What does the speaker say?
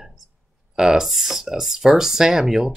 1 Samuel